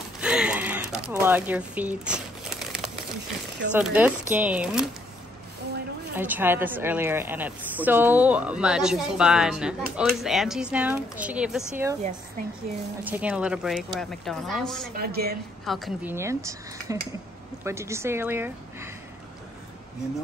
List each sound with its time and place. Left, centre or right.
0.2 s a sound: centre
3.7 s a woman's voice: centre
6.1 s a woman's voice: centre
13.0 s a woman's voice: centre
15.0 s speech: right
15.6 s speech: centre